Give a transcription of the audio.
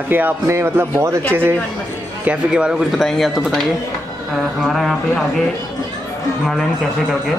कि आपने मतलब बहुत अच्छे से कैफ़े के बारे में कुछ बताएंगे आप तो बताइए। हमारा यहाँ पे आगे हिमालयन कैफ़े करके।